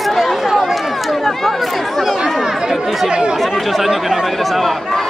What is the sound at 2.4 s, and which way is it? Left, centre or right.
Speech, centre.